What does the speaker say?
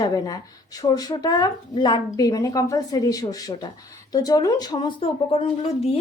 যাবে না, সরষেটা লাগবেই, মানে কম্পালসারি সরষেটা। তো চলুন সমস্ত উপকরণগুলো দিয়ে।